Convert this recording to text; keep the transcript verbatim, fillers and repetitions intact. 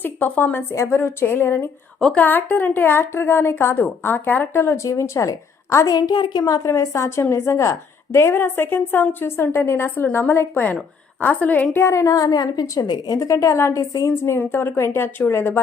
Performance ఎవరూ చేయలేరని. ఒక యాక్టర్ అంటే యాక్టర్గానే కాదు, ఆ క్యారెక్టర్లో జీవించాలి. అది ఎన్టీఆర్కి మాత్రమే సాధ్యం. నిజంగా దేవర సెకండ్ సాంగ్ చూస్తుంటే నేను అసలు నమ్మలేకపోయాను. అసలు ఎన్టీఆర్ఏనా అని అనిపించింది. ఎందుకంటే అలాంటి సీన్స్ నేను ఇంతవరకు ఎన్టీఆర్ చూడలేదు.